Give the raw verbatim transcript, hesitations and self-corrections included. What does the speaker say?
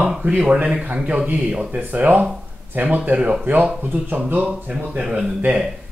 글이 원래는 간격이 어땠어요? 제멋대로였고요. 구두점도 제멋대로였는데.